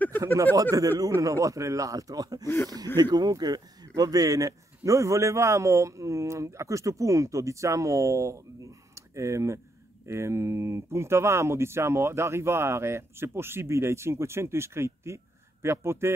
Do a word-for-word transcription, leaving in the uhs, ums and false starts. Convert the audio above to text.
Una volta dell'uno, una volta dell'altro. E comunque va bene. Noi volevamo mh, a questo punto, diciamo, ehm, ehm, puntavamo, diciamo, ad arrivare, se possibile, ai cinquecento iscritti per poter